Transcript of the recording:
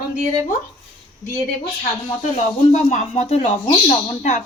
দিয়ে দেবো স্বাদ মতো লবণ বা মাপ মতো লবণ। লবণটা।